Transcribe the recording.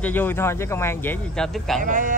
Cho vui thôi chứ công an dễ gì cho tiếp cận được.